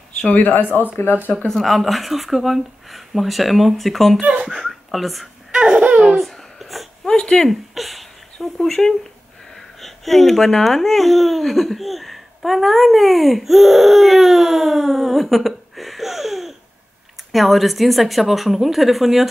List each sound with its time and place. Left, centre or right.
0.3 s speech: left
1.5 s speech: centre
5.5 s laughter: centre
6.0 s babbling: centre
7.1 s a sound: centre
7.4 s speech: centre